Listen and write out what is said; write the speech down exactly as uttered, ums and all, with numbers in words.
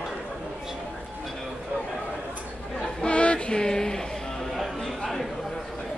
Okay.